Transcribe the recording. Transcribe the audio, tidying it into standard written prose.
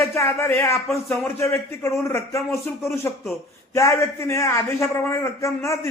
आधारे आपण समोरच्या व्यक्तीकडून रक्कम वसूल करू शकतो. त्या व्यक्तीने आदेशाप्रमाणे रक्कम न दिली.